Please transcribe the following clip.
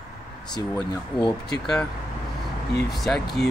Сегодня оптика и всякие.